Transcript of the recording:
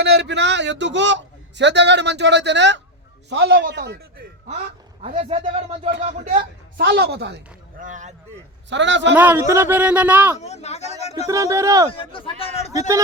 నేర్పిన ఎద్దుకు సేద్యగాడు మంచివాడైతేనే సాల్లో పోతుంది. అదే సేద్యగాడు మంచివాడు కాకుంటే సాల్లో పోతుంది. సరేనా? అన్నా, విత్తనం పేరు ఏందన్నా? విత్తనం పేరు? విత్తనం.